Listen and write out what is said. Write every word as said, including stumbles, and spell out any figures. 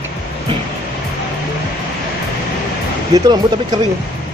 Dia itu lembut tapi kering.